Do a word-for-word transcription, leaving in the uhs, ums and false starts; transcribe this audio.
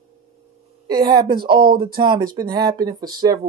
It happens all the time. It's been happening for several